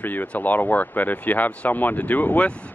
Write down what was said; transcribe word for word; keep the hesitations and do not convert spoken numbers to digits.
For you, it's a lot of work, but if you have someone to do it with,